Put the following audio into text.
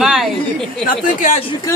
N ap trinke a ji.